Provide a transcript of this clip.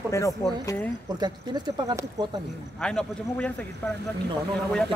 ¿Pero por qué? Porque aquí tienes que pagar tu cuota, amigo. Ay, no, pues yo me voy a seguir parando aquí. No, no, no voy a